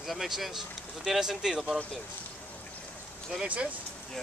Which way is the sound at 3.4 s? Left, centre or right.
Right.